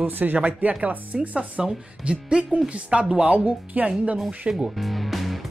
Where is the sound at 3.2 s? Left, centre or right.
Right.